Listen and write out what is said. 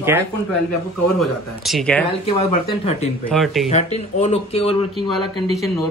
IPhone 12 भी आपको cover हो जाता है। ठीक है। 12 के बाद बढ़ते हैं 13 पे। 13 all okay, all working वाला कंडीशन, नो।